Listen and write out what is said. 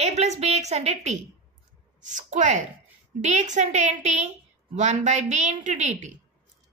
A plus bx అంటే tea square, dx అంటే ఏంటి? 1 by b into dt.